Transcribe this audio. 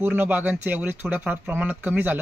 पूर्ण बागांचे ॲव्हरेज थोड्याफार प्रमाणात कमी झालं.